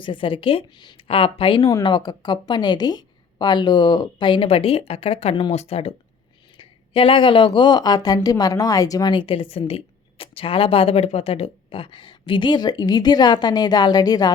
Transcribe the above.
చూసేసరికి ఆ పైన ఉన్న ఒక కప్పు అనేది వాళ్ళు పైన పడి అక్కడ కన్ను మూస్తాడు. ఎలాగలాగో ఆ తండ్రి మరణం ఆ యజమానికి తెలుస్తుంది. చాలా బాధపడిపోతాడు. విధి రాత అనేది ఆల్రెడీ.